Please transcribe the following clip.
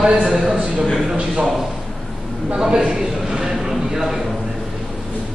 Conferenza del Consiglio, quindi non ci sono. La conferenza. Io sono dentro, non dichiarato che conferenza del Consiglio.